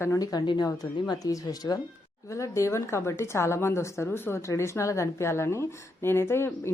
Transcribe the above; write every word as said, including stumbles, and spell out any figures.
నుండి కంటిన్యూ అవుతుంది మా తీజ్ ఫెస్టివల్. ఇవాళ డే వన్ కాబట్టి చాలా మంది వస్తారు. సో ట్రెడిషనల్గా కనిపించాలని నేనైతే.